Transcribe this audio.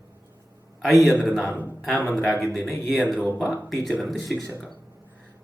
I ಅಂದರೆ ನಾನು, am ಅಂದರೆ ಆಗಿದ್ದೇನೆ, ಎ ಅಂದರೆ ಒಬ್ಬ, ಟೀಚರ್ ಅಂದರೆ ಶಿಕ್ಷಕ.